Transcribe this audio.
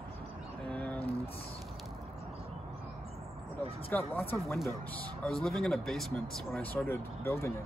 And what else? It's got lots of windows. I was living in a basement when I started building it.